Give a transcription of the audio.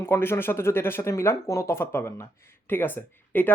কন্ডিশনের সাথে যদি এটার সাথে মিলান, কোনো তফাৎ পাবেন না, ঠিক আছে? এটা।